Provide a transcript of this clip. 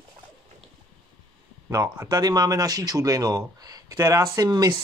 No a tady máme naši čudlinu, která si myslí,